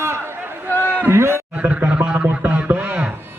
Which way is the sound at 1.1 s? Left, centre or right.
Right.